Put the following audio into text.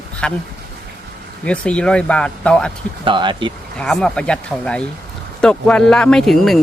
1,000เหลือ400 บาทต่ออาทิตย์ ต่ออาทิตย์ ถามว่าประหยัดเท่าไหร่ ตกวันละไม่ถึง